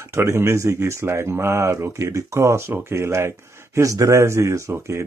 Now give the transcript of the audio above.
To the music is like mad, okay? The cost, okay, like his dresses, okay.